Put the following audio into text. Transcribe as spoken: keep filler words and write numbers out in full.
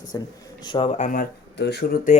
সব আমার। তো শুরুতে।